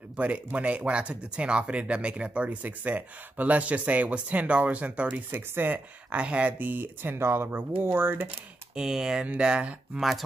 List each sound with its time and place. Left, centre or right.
0.2 s speech: right
5.3 s speech: right
6.1 s speech: right
8.7 s speech: centre
9.9 s speech: centre